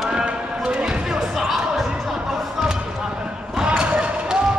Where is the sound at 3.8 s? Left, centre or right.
Right.